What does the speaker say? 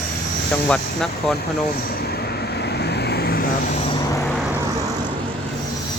จังหวัดนครพนม ครับ